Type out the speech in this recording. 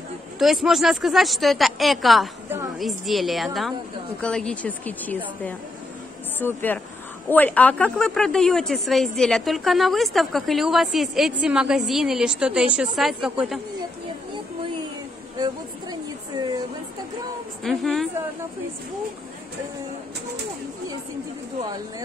То есть можно сказать, что это эко-изделия, да? Да. Экологически чистые. Супер. Оль, а как вы продаете свои изделия? Только на выставках или у вас есть Etsy магазин или что-то еще, сайт какой-то? Нет, нет, нет, мы вот страницы в Инстаграм, страница на Фейсбук, ну, есть индивидуальные.